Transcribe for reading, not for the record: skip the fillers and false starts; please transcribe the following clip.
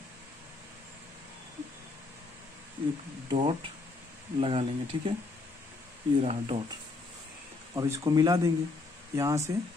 एक डॉट लगा लेंगे, ठीक है। ये रहा डॉट। अब इसको मिला देंगे यहाँ से।